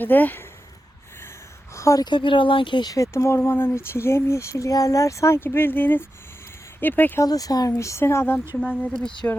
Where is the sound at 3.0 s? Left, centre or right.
Left.